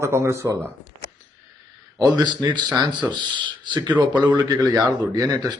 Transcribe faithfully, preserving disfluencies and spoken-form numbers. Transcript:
ಕಾಂಗ್ರೆಸ್ ಅಲ್ಲ. All this needs answers. ಸಿಕ್ಕಿರುವ ಪಳೆಯುಳಿಕೆಗಳು ಯಾರ್ದು? D N A test.